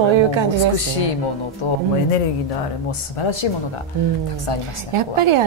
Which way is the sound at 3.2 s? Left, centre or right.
Left.